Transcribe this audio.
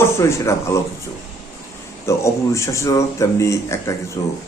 অবশ্যই সেটা ভালো কিছু। তো অপু বিশ্বাসেরও তেমনি একটা কিছু।